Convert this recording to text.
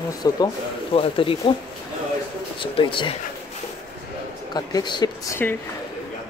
청소도 도와드리고 저도 이제 아까 117.